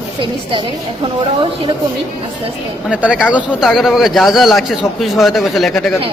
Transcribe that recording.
সেমিস্টারে, এখন ওরাও সেরকমই আস্তে আস্তে। মানে তারা কাগজপত্র আগে আগে যা যা লাগছে সবকিছু সহায়তা করছে, লেখা টেখা। হ্যাঁ।